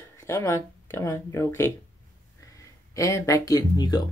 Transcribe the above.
Come on, come on, you're okay. And back in you go.